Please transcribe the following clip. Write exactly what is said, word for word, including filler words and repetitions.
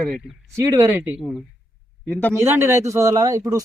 Variety. Seed variety. ఇంత ఇదండి రైతు సోదరులారా, ఇప్పుడు.